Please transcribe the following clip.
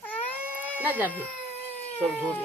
ना जाबे। चल।